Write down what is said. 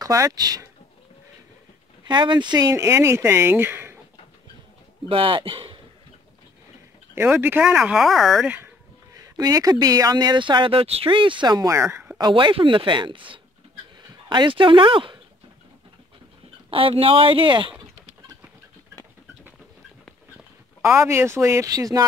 Clutch. Haven't seen anything, but it would be kind of hard. I mean, it could be on the other side of those trees somewhere, away from the fence. I just don't know. I have no idea. Obviously, if she's not